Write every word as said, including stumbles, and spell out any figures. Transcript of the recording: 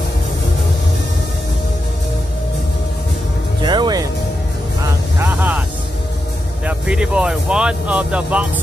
Jerwin Ancajas, the pretty boy, one of the box.